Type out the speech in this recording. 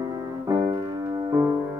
(no speech)